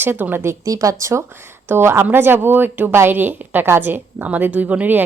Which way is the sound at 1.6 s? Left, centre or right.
Right.